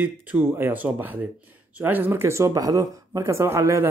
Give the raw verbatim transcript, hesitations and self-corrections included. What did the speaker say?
Two ayaa soo baxday. Su-aashaas markay soo baxdo, markaas waxaa leedahay.